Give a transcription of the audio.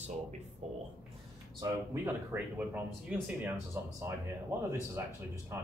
Saw before. So we got to create the word problems. You can see the answers on the side here. A lot of this is actually just kind